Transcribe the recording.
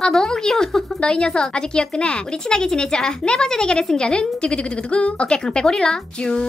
아, 너무 귀여워. 너 이 녀석 아주 귀엽구나. 우리 친하게 지내자. 네 번째 대결의 승자는 두구두구두구두구 어깨 깡패 고릴라. 쭈.